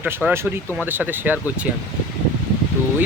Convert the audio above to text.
এটা সরাসরি তোমাদের সাথে শেয়ার করছি আমি। তো এই।